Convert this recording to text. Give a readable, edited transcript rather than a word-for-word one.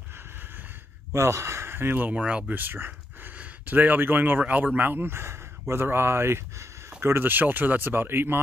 Well, I need a little morale booster. Today I'll be going over Albert Mountain, whether I go to the shelter that's about 8 miles.